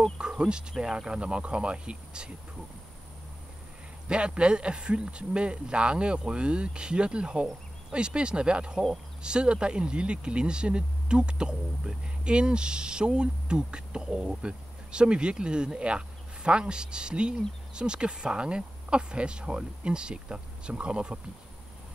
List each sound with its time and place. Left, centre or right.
0.2 s speech: centre
4.1 s speech: right